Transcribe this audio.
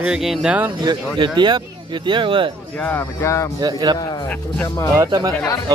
Here getting down? Your tia? Your tia or what? Mi tía, ¿cómo se llama? Oh,